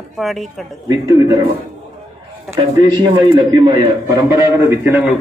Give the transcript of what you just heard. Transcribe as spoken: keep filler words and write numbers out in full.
അട്ടപ്പാടി കടുക്. വിത്ത് വിതരണം. തദ്ദേശീയമായി ലഭ്യമായ പരമ്പരാഗത വിത്തിനങ്ങൾ.